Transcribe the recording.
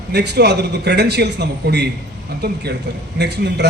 Next ಅದ್ರದ್ದು credentials ನಮಗೆ ಕೊಡಿ ಅಂತಂದು ಕೇಳ್ತಾರೆ. ನೆಕ್ಸ್ಟ್ ನಿಮ್ಮ.